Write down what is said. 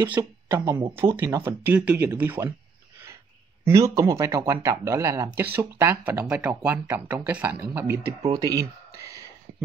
Tiếp xúc trong vòng 1 phút thì nó vẫn chưa tiêu diệt được vi khuẩn. Nước có một vai trò quan trọng, đó là làm chất xúc tác và đóng vai trò quan trọng trong cái phản ứng mà biến tính protein.